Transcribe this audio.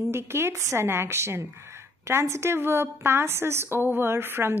Indicates an action. Transitive verb passes over from